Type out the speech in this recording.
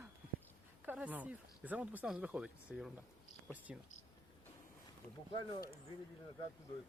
Карасів. І саме постійно виходить ця ерунда. Постійно. Буквально 2 неділі назад туди.